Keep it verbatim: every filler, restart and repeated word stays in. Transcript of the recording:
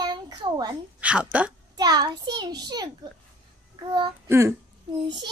课文。好的。叫《姓氏歌》歌。嗯。你姓。